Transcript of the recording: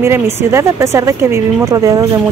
Mire, mi ciudad, a pesar de que vivimos rodeados de